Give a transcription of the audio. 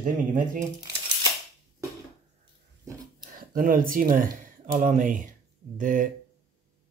De milimetri, înălțime a lamei de